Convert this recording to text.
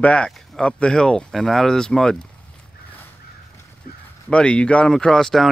Back up the hill and out of this mud. Buddy, you got him across down.